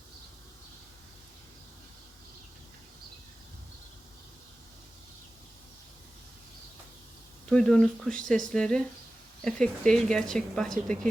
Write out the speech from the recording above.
Duyduğunuz kuş sesleri efekt değil, gerçek bahçedeki.